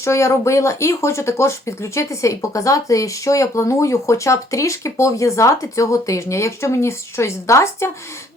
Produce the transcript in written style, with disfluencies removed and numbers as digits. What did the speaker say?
Що я робила, і хочу також підключитися і показати, що я планую хоча б трішки пов'язати цього тижня. Якщо мені щось вдасться,